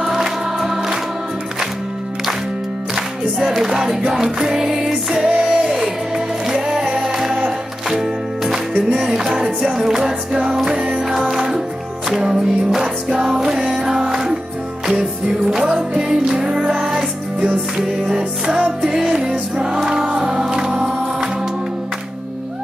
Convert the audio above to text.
Is everybody going crazy? Yeah. Can anybody tell me what's going on? Tell me what's going on. If you open your eyes, you'll see that something is wrong.